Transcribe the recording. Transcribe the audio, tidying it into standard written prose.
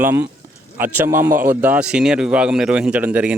అచ్చమాంబ వద్ద సీనియర్ విభాగం నిర్వహించడం జరిగింది.